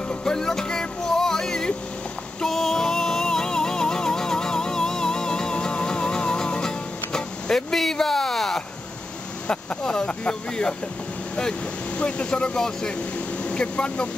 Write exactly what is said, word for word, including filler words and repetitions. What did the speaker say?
Quello che vuoi tu. Evviva! Oh Dio mio! Ecco, queste sono cose che fanno.